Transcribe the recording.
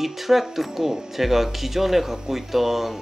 이 트랙 듣고 제가 기존에 갖고 있던